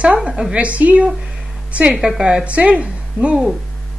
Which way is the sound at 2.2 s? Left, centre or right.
Right.